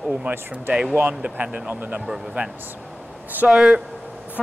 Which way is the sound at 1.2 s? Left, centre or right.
Right.